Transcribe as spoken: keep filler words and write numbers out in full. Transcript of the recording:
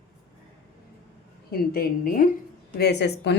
ఇంతే అండి. వేసేసుకొని.